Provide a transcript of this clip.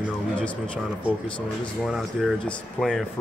We just been trying to focus on just going out there, just playing free.